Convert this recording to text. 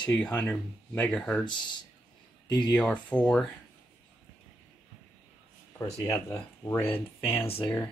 200 megahertz DDR4. Of course, you have the red fans there.